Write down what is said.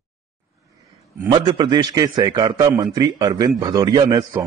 मध्य प्रदेश के सहकारिता मंत्री अरविंद भदौरिया ने।